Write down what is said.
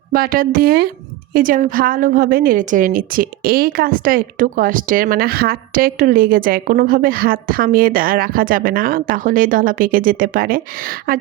Butter দিয়ে এই যে আমি ভালোভাবে নেড়ে চেড়ে নিচ্ছি। এই কাজটা একটু কষ্টের, মানে হাতটা একটু লেগে যায়, কোনোভাবে হাত থামিয়ে রাখা যাবে না, তাহলে দলা পেকে যেতে পারে। আর